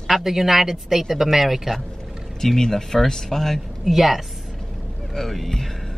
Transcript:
Of the United States of America. Do you mean the first five? Yes. Oh, yeah.